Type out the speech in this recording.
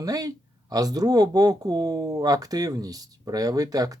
А з другого боку, активність, проявити активність.